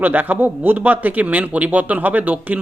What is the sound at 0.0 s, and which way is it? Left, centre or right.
A man's voice, right.